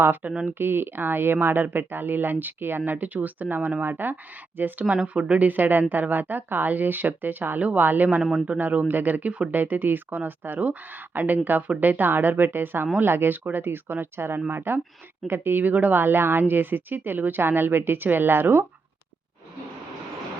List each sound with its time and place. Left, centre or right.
0.0 s speech: right